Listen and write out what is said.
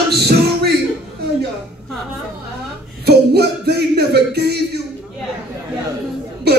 I'm sorry for what they never gave you. But